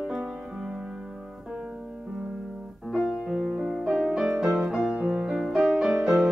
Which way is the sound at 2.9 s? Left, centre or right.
Centre.